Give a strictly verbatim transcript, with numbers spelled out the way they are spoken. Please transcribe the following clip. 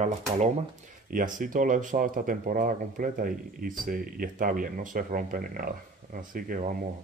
Las palomas. Y así todo lo he usado esta temporada completa y, y, se, y está bien, no se rompe ni nada. Así que vamos.